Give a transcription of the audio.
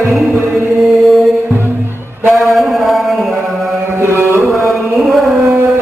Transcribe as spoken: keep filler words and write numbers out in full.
Đang mang sự.